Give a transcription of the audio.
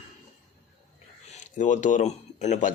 இது ஒத்து வரும் என்ன.